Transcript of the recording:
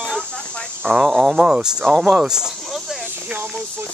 Oh, almost, almost. Almost there. He almost looks.